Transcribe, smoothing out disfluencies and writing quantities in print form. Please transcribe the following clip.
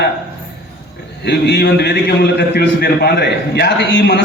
ಈ ಒಂದು ವೇದಿಕೆ ಮೂಲಕ ತಿಳಿಸಿದೇನಪ್ಪ ಅಂದ್ರೆ, ಯಾಕೆ ಈ ಮನಸ್ಸು.